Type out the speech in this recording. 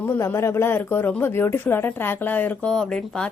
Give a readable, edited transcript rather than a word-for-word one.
ரொம்ப மெமரபுளாக இருக்கும், ரொம்ப பியூட்டிஃபுல்லான ட்ராக்லாம் இருக்கும் அப்படின்னு.